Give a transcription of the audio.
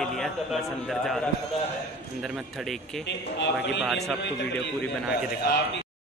लिया, बस अंदर जा रहा हूँ, अंदर मत्था टेक के बाकी बाहर से आपको वीडियो पूरी बना के दिखाता हूँ।